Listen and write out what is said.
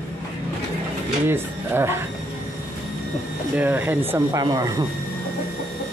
This is the handsome farmer.